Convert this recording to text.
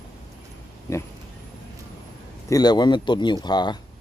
เนี่ย ที่แรกว่ามันต้นงิ้วผา